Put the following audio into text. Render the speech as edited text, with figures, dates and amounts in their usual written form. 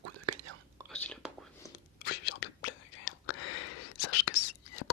Beaucoup de gagnants, aussi il y a beaucoup, oui, il y aura peut-être plein de gagnants. Sache que s'il y a